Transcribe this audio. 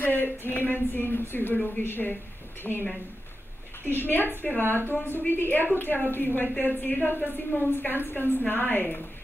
Themen sind psychologische Themen. Die Schmerzberatung, so wie die Ergotherapie heute erzählt hat, da sind wir uns ganz, ganz nahe.